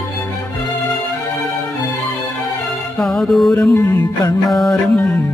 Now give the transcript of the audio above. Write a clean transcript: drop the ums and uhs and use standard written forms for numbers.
കാതോരം കണ്ണാരം.